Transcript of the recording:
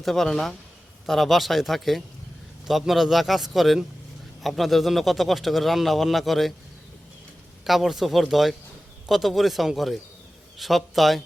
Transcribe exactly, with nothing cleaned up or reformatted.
পারে না, তারা বাসায় থাকে। তো আপনারা যা কাজ করেন, আপনাদের জন্য কত কষ্ট করে রান্না বান্না করে, কাপড় চোপড় ধয়, কত পরিশ্রম করে সপ্তাহে।